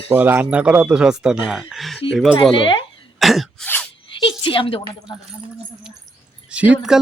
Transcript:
রান্না করা তো সস্তা না। এবার বলো। ইচ্ছে আমি দেবো না, দেবো না, দেবো না, দেবো না, দেবো না। শীতকালে।